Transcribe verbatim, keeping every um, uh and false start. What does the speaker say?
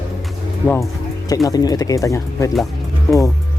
Wow, check natin yung etiketa niya. Wait lang. Oh.